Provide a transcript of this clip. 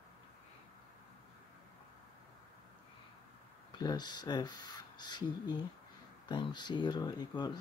Plus FCE times 0 equals